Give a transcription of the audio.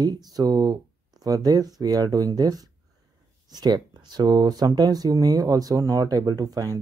So for this we are doing this step. So sometimes you may also not able to find.